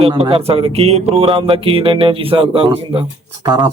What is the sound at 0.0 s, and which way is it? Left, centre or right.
Speech, centre.